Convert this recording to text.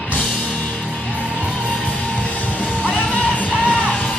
ありがとうございました。